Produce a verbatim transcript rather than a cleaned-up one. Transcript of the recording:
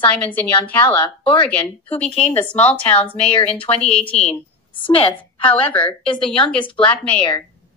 Simons in Yoncalla, Oregon, who became the small town's mayor in twenty eighteen. Smith, however, is the youngest black mayor.